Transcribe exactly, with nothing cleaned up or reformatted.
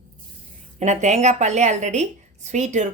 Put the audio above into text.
ஏன்னா தேங்காய் பால்லே already sweet இருக்கும்.